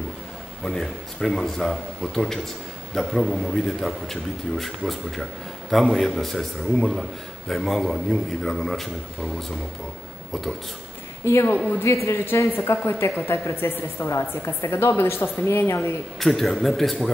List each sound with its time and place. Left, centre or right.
0.7 s a man's voice: centre
11.2 s a woman's voice: left
12.5 s a woman's voice: left
16.2 s a man's voice: centre